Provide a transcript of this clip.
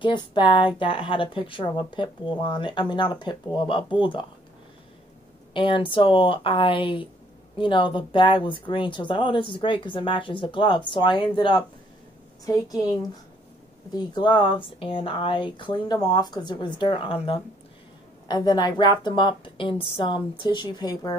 Gift bag that had a picture of a pit bull on it. I mean, not a pit bull, a bulldog. And so I, you know, the bag was green. So I was like, oh, this is great because it matches the gloves. So I ended up taking the gloves and I cleaned them off because there was dirt on them. And then I wrapped them up in some tissue paper.